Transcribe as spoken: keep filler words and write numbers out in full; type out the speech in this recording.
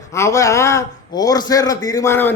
അവ ആ ഓവർസിയറുടെ തീരുമാനം.